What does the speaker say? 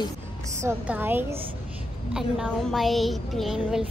So guys, and now my plane will